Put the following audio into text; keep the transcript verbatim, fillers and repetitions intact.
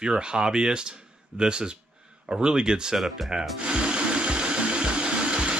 If you're a hobbyist, this is a really good setup to have.